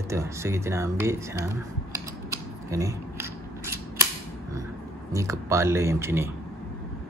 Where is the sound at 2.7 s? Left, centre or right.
Centre.